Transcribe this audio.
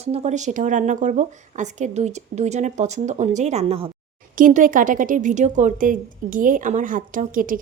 করে সেটাও রান্না করব। আজকে দুইজনের পছন্দ অনুযায়ী রান্না হবে। কিন্তু এই কাটাকাটির ভিডিও করতে গিয়েই আমার হাতটাও কেটে।